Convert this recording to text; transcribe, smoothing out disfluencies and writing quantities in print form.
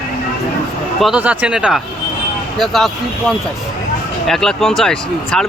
কত চাচ্ছেন এটা? এটা চাচ্ছি 50। 1,50,000। ছাড়।